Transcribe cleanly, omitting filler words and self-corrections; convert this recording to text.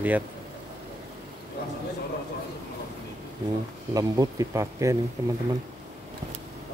Lihat, lembut dipakai nih teman-teman.